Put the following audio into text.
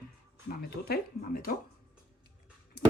Mamy tutaj, mamy to.